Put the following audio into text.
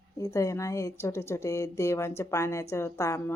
इथं आहे ना हे छोटे छोटे देवांच्या पाण्याचं.